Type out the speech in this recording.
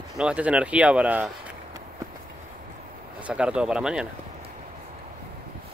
No gastes energía para sacar todo para mañana.